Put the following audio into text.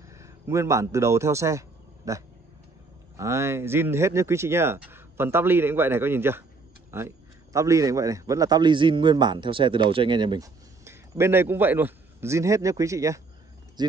Nguyên bản từ đầu theo xe. Đây. Đấy, zin hết nhé quý chị nhá. Phần táp ly này cũng vậy này, có nhìn chưa? Đấy, táp ly này cũng vậy này, vẫn là táp ly zin nguyên bản theo xe từ đầu cho anh em nhà mình. Bên đây cũng vậy luôn, zin hết nhé quý chị nhá. Zin.